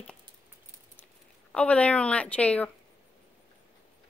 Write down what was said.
Over there on that chair.